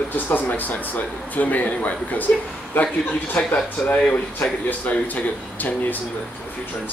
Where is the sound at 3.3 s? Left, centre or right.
Left.